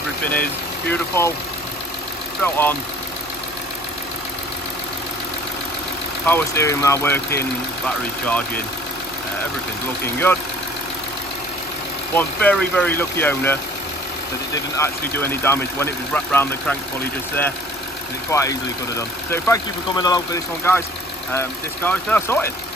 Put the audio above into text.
Everything is beautiful. Belt on. Power steering now working, battery charging, everything's looking good. One very, very lucky owner that it didn't actually do any damage when it was wrapped round the crank pulley just there, and it quite easily could have done. So thank you for coming along for this one, guys. This car is now sorted.